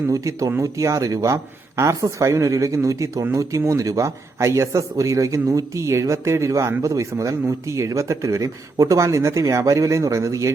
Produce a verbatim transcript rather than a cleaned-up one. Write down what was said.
നൂറ്റി തൊണ്ണൂറ്റിയാറ് രൂപ. R S S ഫൈവിന് ഒരു കിലോയ്ക്ക് നൂറ്റി തൊണ്ണൂറ്റി മൂന്ന് രൂപ. I S S ഒരു കിലോയ്ക്ക് നൂറ്റി എഴുപത്തേഴ് രൂപ അൻപത് പൈസ മുതൽ നൂറ്റി എഴുപത്തെട്ട് രൂപ വരെയും. ഒട്ടുപാലിന് ഇന്നത്തെ വ്യാപാരി വില എന്ന് പറയുന്നത്.